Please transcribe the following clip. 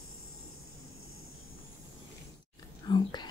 Okay.